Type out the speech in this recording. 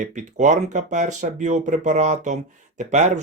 Підкормка перша біопрепаратом. Тепер